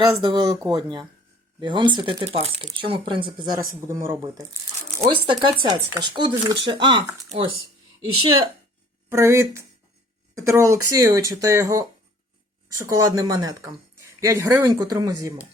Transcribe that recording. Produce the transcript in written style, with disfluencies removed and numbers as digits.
Раз до Великодня. Бігом святити паски, що ми, в принципі, зараз і будемо робити. Ось така цяцька. Шкода, звичайно. А, ось. І ще привіт Петру Олексійовичу та його шоколадним монеткам. 5 гривень, котру ми з'їмо.